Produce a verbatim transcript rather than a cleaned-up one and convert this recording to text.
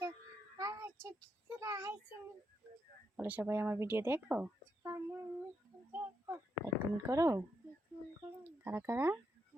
বলে সবাই আমার ভিডিও দেখো, লাইক কমেন্ট করো। কারা কারা?